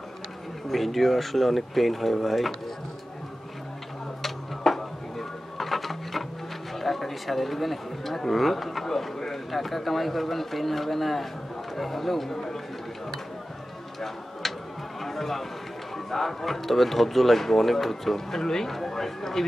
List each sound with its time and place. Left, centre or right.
0.7 s speech: centre
4.2 s a sound: centre
5.6 s sewing machine: centre
6.8 s speech: centre
14.4 s a sound: centre
15.0 s music: centre
16.1 s speech: centre